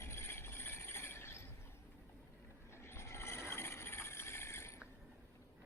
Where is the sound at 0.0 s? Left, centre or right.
Left.